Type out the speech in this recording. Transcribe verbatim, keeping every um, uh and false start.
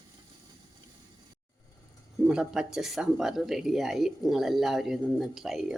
നമ്മുടെ പച്ച സാമ്പാർ റെഡിയായി. നിങ്ങളെല്ലാവരും ഇതൊന്ന് ട്രൈ.